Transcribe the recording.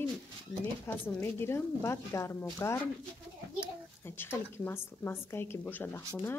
Мепазам, мегирам, баъд гармогарм, чӣ хеле ки маскае ки бошад дар хона.